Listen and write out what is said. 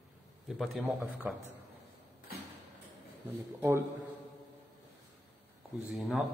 Les bâtiments F4. عندك hall، كوزينة.